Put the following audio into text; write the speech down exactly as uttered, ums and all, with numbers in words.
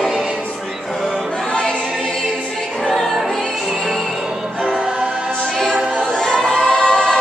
My dreams recurring, cheerful.